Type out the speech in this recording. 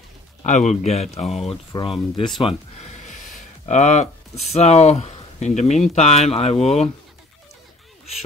I will get out from this one. So in the meantime I will